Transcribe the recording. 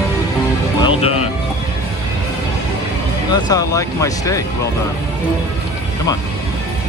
Well done. That's how I like my steak. Well done. Come on.